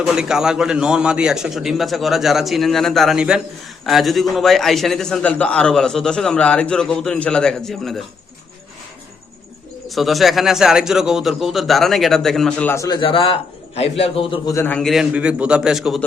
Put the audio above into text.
Quality, colour quality, নর মাদি 100 100 ডিম বাচ্চা করা, যারা চিনেন জানেন তারা নিবেন। যদি কোনো ভাই আইসা নিতে চান তাহলে তো আরো ভালো। সো দর্শক, আমরা আরেক জোড়া কবুতর ইনশাল্লাহ দেখাচ্ছি আপনাদের। সো দর্শক, এখানে আছে আরেক জোড়া কবুতর। কবুতর দাঁড়ানে গেট দেখেন মাশাআল্লাহ। আসলে যারা হাই ফ্লায়ার কবুতর খোঁজেন, হাঙ্গেরিয়ান বিবেক বুদাপেস্ট কবুতর।